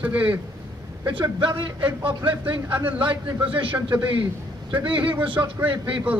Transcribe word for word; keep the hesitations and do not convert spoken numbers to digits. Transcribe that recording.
Today. It's a very uplifting and enlightening position to be, to be here with such great people.